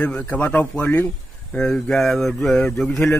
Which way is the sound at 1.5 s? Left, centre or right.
Centre.